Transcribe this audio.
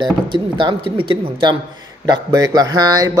Đẹp 98 99%. Đặc biệt là hai.